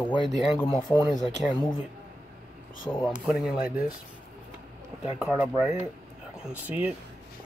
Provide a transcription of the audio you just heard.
The way the angle my phone is, I can't move it. So I'm putting it like this. Put that card up right here. I can see it.